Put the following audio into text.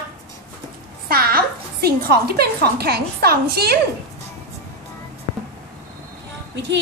3. สิ่งของที่เป็นของแข็ง 2 ชิ้น วิธี